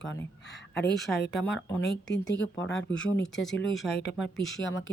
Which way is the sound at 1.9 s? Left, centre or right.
Left.